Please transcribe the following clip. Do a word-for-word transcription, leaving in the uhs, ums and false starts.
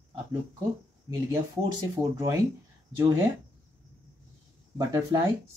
आप लोग को मिल गया फोर से फोर ड्राइंग जो है बटरफ्लाई।